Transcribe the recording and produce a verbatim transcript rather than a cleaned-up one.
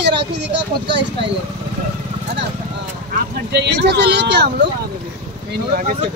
राखी जी का खुद का स्टाइल है, है ना? आप हट जाइए। पीछे से लिए क्या हम लोग? नहीं नहीं, आगे से।